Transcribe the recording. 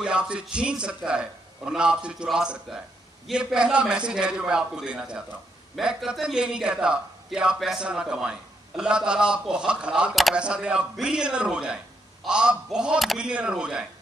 आपसे छीन सकता है और ना आपसे चुरा सकता है। ये पहला मैसेज है जो मैं आपको देना चाहता हूं। मैं कतन ये नहीं कहता कि आप पैसा ना कमाएं, अल्लाह ताला आपको हक हलाल का पैसा दे, आप बिलियनर हो जाएं, आप बहुत बिलियनर हो जाएं।